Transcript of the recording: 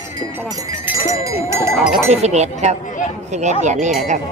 ออกวันที่ 11 ครับ 11 เดือนนี้แหละครับ